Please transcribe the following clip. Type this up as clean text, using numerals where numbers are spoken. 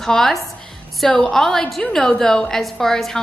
Costs. So all I do know though, as far as how